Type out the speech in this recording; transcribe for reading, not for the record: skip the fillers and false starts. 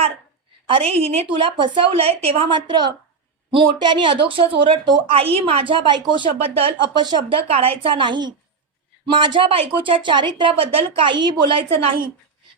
अरे हिने तुला फसवलंय. तेव्हा मात्र मोठ्याने अधोक्षज ओरडतो, आई, माझ्या बायकोबद्दल अपशब्द काढायचा नाही, माझ्या बायकोच्या चारित्र्याबद्दल काहीही बोलायचं नाही.